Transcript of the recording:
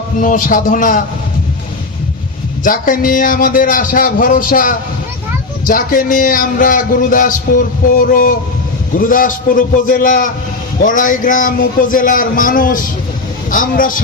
স্বপ্ন সাধনা, যাকে নিয়ে আমাদের আশা ভরসা, যাকে নিয়ে আমরা গুরুদাসপুর পৌর, গুরুদাসপুর উপজেলা, বড়াইগ্রাম উপজেলার মানুষ আমরা।